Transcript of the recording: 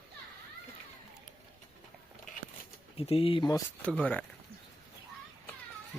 किती मस्त घर आहे.